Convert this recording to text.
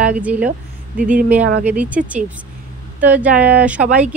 লাগছিল। দিদির মেয়ে আমাকে দিচ্ছে চিপস। তো যারা সবাইকে।